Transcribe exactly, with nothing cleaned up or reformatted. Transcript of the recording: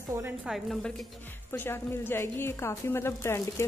Four and five number की पोशाक मिल जाएगी। ये काफ़ी मतलब ट्रेंड के।